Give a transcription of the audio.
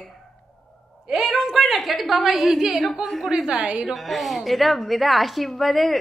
এরকম করে না কেন বাবা, এই যে এরকম করে দেয়, এরকম। এটা আশীর্বাদের।